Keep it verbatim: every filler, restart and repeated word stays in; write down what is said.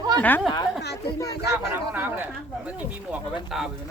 ฮะ ข้างผนังห้องน้ำแหละมันจะมีหมวกกับแว่นตาอยู่.